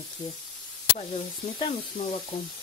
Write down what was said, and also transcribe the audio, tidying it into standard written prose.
Добавила сметану с молоком.